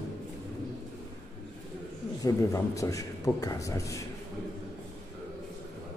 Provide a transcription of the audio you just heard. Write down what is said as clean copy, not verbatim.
Żeby wam coś pokazać.